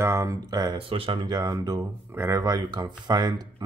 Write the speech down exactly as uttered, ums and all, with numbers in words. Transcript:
And uh, social media handle, wherever you can find.